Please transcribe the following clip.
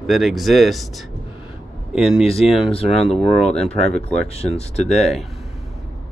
That exist in museums around the world and private collections today.